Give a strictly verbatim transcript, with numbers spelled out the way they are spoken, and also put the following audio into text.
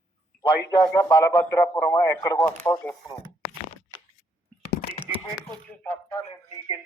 వైజాగ్ బలభద్రపురమా ఎక్కడికి వస్తావు చెప్పు నువ్వు. నీకు డిబేట్కి వచ్చే సత్తా లేదు నీకు.